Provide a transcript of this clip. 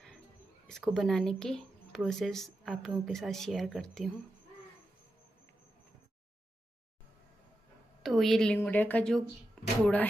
इसको बनाने की प्रोसेस आप लोगों के साथ शेयर करती हूँ। तो ये लिंगुड़िया का जो थोड़ा